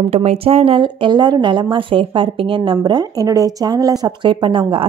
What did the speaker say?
To my channel. எல்லோரும் நலமாக சேஃபாக இருப்பீங்கன்னு நம்புகிறேன். என்னுடைய சேனலை சப்ஸ்கிரைப் பண்ணவங்க.